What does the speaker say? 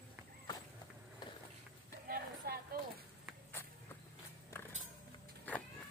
Nah, rusak tuh.